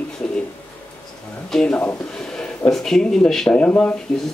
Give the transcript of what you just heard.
Krähe. Genau. Als Kind in der Steiermark, das ist